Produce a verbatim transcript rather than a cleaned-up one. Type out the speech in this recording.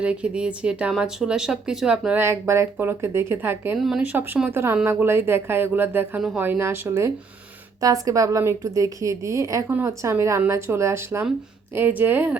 রেখে দিয়েছি। এটা আমার চুলায় সব কিছু আপনারা একবার এক পলকে দেখে থাকেন, মানে সব সময় তো রান্নাগুলাই দেখায়, এগুলো দেখানো হয় না আসলে। তো আজকে ভাবলাম একটু দেখিয়ে দিই। এখন হচ্ছে আমি রান্নায় চলে আসলাম। এই যে।